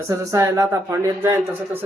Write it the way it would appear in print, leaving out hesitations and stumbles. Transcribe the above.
जसं जसं याला आता फंड येत जाईल तसं तसं.